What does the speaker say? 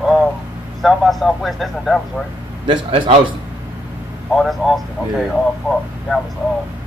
South by Southwest, that's in Dallas, right? That's Austin. Oh, that's Austin. Okay. Yeah. Fuck Dallas.